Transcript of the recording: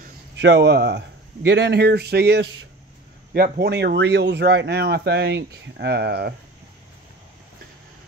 So get in here, see us. Got plenty of reels right now, I think.